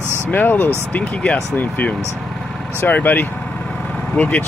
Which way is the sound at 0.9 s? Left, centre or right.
Left.